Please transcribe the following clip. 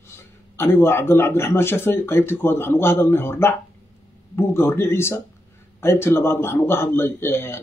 Anigoo Cabdalla Cabdiraxmaan Shafey, qaybtii koowaad waxaan uga hadalnay hordhac buugga hordhiciisa. Qaybtii labaad waxaan uga hadlay.